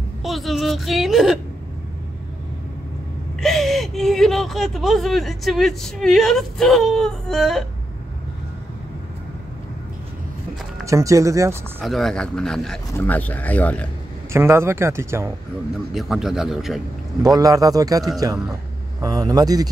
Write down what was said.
O'zimni qiynab, yegan ovqatim o'zimni ichimga tushmayapti o'zi. Kim keldi deyapsiz? Advokat bilan nimasi, ayoli. Kimni advokati ekan u? Dehqonzodada o'sha. Bolalarni advokati ekanmi? Ha, nima deydi?